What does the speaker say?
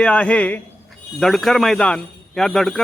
आहे दडकर मैदान. या दडकर.